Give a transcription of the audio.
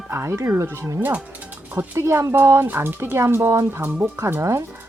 I를 눌러주시면요. 겉뜨기 한번, 안뜨기 한번 반복하는